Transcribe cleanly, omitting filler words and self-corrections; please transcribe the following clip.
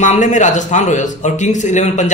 मामले में राजस्थान रॉयल्स और किंग्स 11 पंजाब।